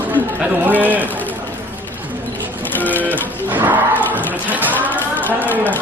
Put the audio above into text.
그래도 오늘 찬우 형이랑.